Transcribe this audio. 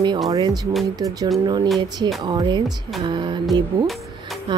আমি অরেঞ্জ মোহিতোর জন্য নিয়েছি অরেঞ্জ, লেবু।